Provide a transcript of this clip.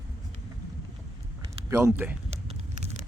Piąty.